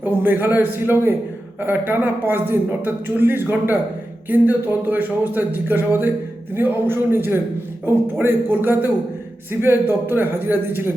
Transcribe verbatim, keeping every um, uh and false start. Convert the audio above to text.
এবং মেঘালয়ের শিলংয়ে টানা পাঁচ দিন অর্থাৎ চল্লিশ ঘন্টা কেন্দ্রীয় তদন্তকারী সংস্থার জিজ্ঞাসাবাদে তিনি অংশ নিয়েছিলেন এবং পরে কলকাতাতেও সিবিআই দপ্তরে হাজিরা দিয়েছিলেন।